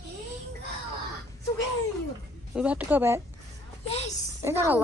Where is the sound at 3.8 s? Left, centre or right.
Left.